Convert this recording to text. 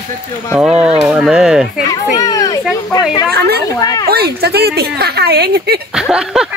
Ồ, ăn ꞌnị. Ăn ꞌnị. Ôi, sao thế thì ai anh.